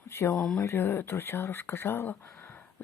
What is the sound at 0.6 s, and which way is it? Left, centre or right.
Speech, left.